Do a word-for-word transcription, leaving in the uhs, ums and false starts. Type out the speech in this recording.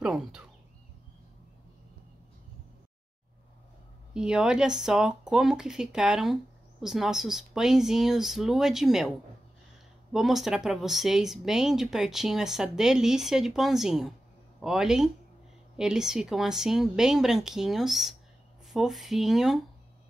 Pronto. E olha só como que ficaram os nossos pãezinhos lua de mel. Vou mostrar pra vocês bem de pertinho essa delícia de pãozinho. Olhem, eles ficam assim bem branquinhos, fofinho.